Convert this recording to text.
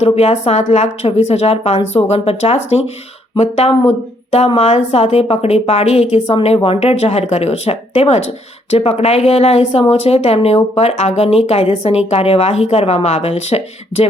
રૂપિયા 7,26,549ની મુદ્દામાલ સાથે પકડી પાડી એક ઇસમને વોન્ટેડ જાહેર કર્યો છે. તેમજ જે પકડાઈ ગયેલા ઇસમો છે તેમને ઉપર આગળની કાયદેસરની કાર્યવાહી કરવામાં આવેલ છે. જે.